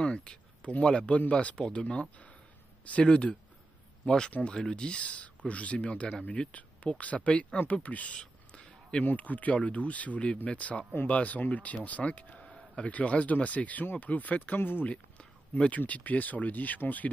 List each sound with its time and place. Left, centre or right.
0.0 s speech: left
8.2 s a sound: left
9.0 s speech: left
14.6 s speech: left
14.9 s a sound: left
15.9 s speech: left